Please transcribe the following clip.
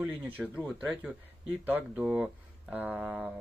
Лінію, через другу, третю і так до.